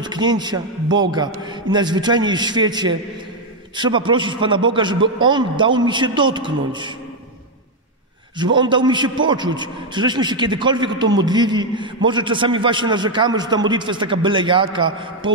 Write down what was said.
Dotknięcia Boga. I najzwyczajniej w świecie trzeba prosić Pana Boga, żeby On dał mi się dotknąć. Żeby On dał mi się poczuć. Czy żeśmy się kiedykolwiek o to modlili? Może czasami właśnie narzekamy, że ta modlitwa jest taka byle jaka,